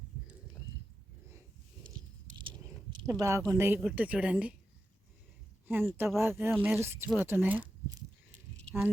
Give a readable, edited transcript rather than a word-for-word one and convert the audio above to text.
బాగుంది ఈ గుట్టు చూడండి, ఎంత బాగా మెరిసిపోతున్నాయో.